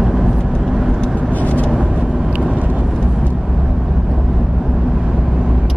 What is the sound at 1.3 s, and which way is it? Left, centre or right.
Vehicle, left.